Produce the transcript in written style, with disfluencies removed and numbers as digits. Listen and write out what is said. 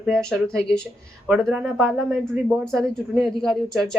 પ્રક્રિયા શરૂ થઈ ગઈ છે. વડોદરાના પાર્લામેન્ટરી બોર્ડ સાથે ચૂંટણી અધિકારીઓ ચર્ચા.